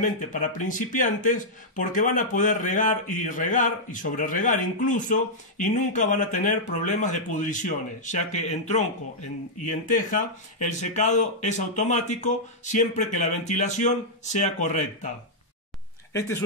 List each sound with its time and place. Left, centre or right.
0.0 s speech: left
16.1 s speech: centre